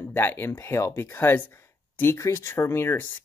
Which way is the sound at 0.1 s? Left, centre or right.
Left.